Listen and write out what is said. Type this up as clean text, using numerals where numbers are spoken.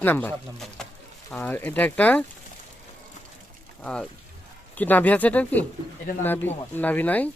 Number. আর এটা একটা কি নাভি আছে? এটা কি নাভি? নাভি নাই।